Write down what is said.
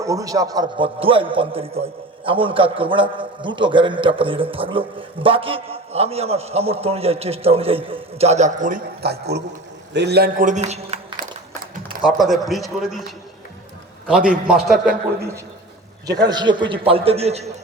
অভিশাপ আর বদদুয়ায় রূপান্তরিত হয়, এমন কাজ করবো না। দুটো গ্যারেন্টি আপনাদের এটা থাকলো। বাকি আমি আমার সামর্থ্য অনুযায়ী, চেষ্টা অনুযায়ী যা যা করি তাই করব। রেল লাইন করে দিয়েছি, আপনাদের ব্রিজ করে দিয়েছি, কাঁদির মাস্টার প্ল্যান করে দিয়েছি, যেখানে সুযোগ পেয়েছি পাল্টে দিয়েছি।